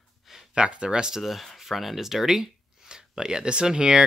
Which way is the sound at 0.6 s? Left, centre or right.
Right.